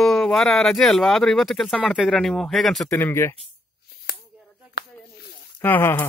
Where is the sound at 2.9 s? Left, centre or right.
Left.